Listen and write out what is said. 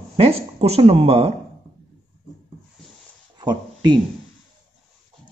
Next question number 14.